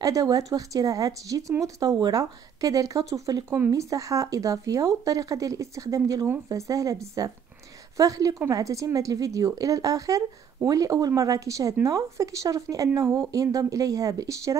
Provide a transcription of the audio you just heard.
أدوات واختراعات جد متطورة، كذلك توفر لكم مساحة إضافية، والطريقة ديال الاستخدام ديالهم فسهله بزاف. فخليكم مع تتمة الفيديو إلى الآخر، واللي أول مرة كيشاهدنا فكيشرفني انه ينضم إليها بالاشتراك.